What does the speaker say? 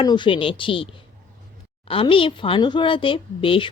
ফানুস এনেছি। আমি ফানুস ওড়াতে বেশ।